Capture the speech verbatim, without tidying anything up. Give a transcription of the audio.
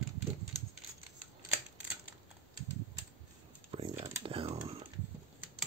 Bring that down.